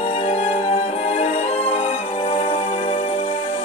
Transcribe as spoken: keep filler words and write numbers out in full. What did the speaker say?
(no speech)